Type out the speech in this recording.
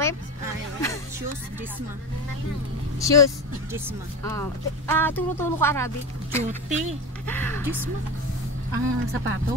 Ay, shoes, jisma. Shoes. Jisma. Turo-turo ko Arabic. Duty. Jisma. Ang sapato.